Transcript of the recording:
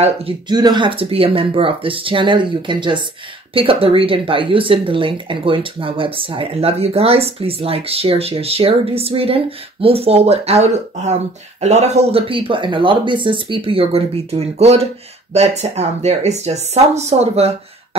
You do not have to be a member of this channel. You can just pick up the reading by using the link and going to my website. I love you guys. Please like, share, share, share this reading. Move forward out. A lot of older people and a lot of business people, you're going to be doing good. But there is just some sort of a